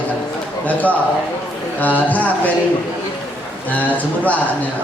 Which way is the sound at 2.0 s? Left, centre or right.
Centre.